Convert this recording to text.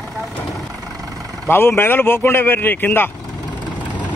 బాబు మెదలు పోకుండా పెర్రి కింద.